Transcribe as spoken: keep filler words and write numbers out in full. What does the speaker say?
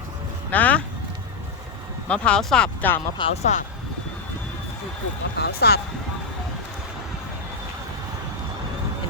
นะ มะพร้าวสับจ้ะมะพร้าวสับ ปลูกมะพร้าวสับ